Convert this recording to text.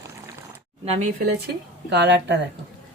নামিয়ে ফেলেছি, কালারটা দেখো।